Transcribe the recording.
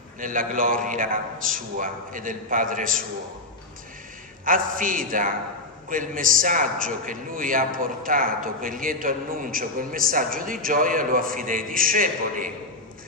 Nella gloria sua e del Padre suo. Affida quel messaggio che lui ha portato, quel lieto annuncio, quel messaggio di gioia, lo affida ai discepoli.